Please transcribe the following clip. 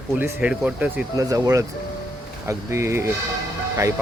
Police headquarters इथनं जवळच आहे. अगदी काही.